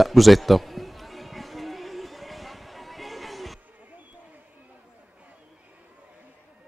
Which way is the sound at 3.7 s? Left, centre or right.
Right.